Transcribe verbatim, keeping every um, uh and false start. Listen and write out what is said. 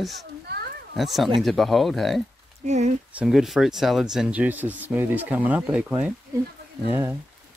That's something to behold, hey? Mm. Some good fruit salads and juices, smoothies coming up, eh, Queen? Mm. Yeah.